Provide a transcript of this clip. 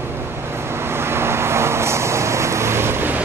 (no speech)